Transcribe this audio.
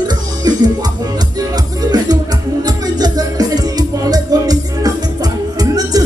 อยู่ว่าผมนักที่ว่าไม่ได้ดูหนังนักไปเจอเธอในที่บอกเลยคนนี้ที่นั่งในฝันนั่นจะ